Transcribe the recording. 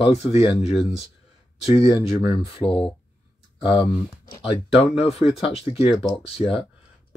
Both of the engines to the engine room floor. I don't know if we attached the gearbox yet.